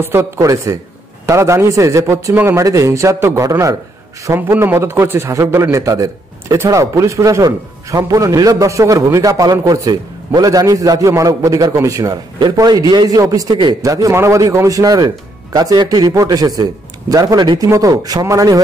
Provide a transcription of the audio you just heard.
প্রস্তুত করেছে। তারা জানিয়েছে যে পশ্চিমবঙ্গের মাটিতে হিংসাত্মক ঘটনার সম্পূর্ণ মদত করছে শাসক দলের নেতাদের। এছাড়াও পুলিশ প্রশাসন সম্পূর্ণ নীরব দর্শকের ভূমিকা পালন করছে বলে জানিয়েছে জাতীয় মানবাধিকার কমিশনার। এরপরেই ডিআইজি অফিস থেকে জাতীয় মানবাধিকার কমিশনারের কাছে একটি রিপোর্ট এসেছে, যার ফলে রীতিমতো সম্মানহানি।